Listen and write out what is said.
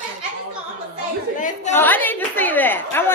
Oh, I need to see that. I want.